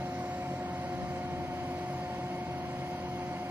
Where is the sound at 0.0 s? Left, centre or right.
Right.